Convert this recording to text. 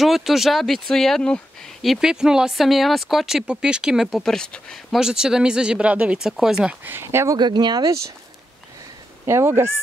Žutu žabicu jednu i pipnula sam je i ona skoči i popiški me po prstu. Možda će da mi izađe bradavica, ko zna. Evo ga gnjavež. Evo ga.